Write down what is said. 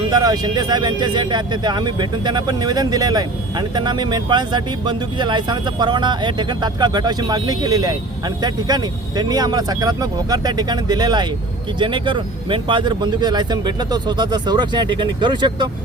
आमदार शिंदे साहेब यांच्यासाठी आम्ही भेटून त्यांना पण निवेदन दिलेलं आहे आणि त्यांना आम्ही मेंढपाळांसाठी बंदुकीच्या लायसन्सचा परवाना या ठिकाणी तात्काळ भेटावशी मागणी केलेली आहे आणि त्या ठिकाणी त्यांनी आम्हाला सकारात्मक होकार त्या ठिकाणी दिलेला आहे की जेणेकरून मेंढपाळ जर बंदुकीचं लायसन भेटलं तर स्वतःचं संरक्षण या ठिकाणी करू शकतो.